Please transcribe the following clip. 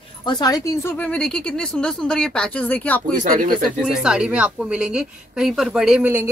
और 350 रुपए में देखिए कितने सुंदर सुंदर ये पैचेस देखिए आपको इस तरीके से पूरी साड़ी में आपको मिलेंगे, कहीं पर बड़े मिलेंगे।